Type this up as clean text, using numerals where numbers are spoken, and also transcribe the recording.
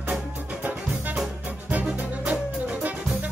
(no speech)